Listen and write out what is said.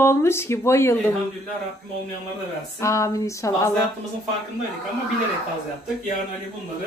Olmuş ki bayıldım. Elhamdülillah, Rabbim olmayanlara da versin. Amin inşallah. Allah. Fazla yaptığımızın farkındaydık ama bilerek fazla yaptık. Yarın Ali bunları